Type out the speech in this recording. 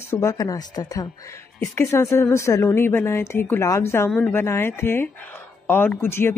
सुबह का नाश्ता था। इसके साथ साथ हम लोग सलोनी बनाए थे, गुलाब जामुन बनाए थे और गुजिया भी।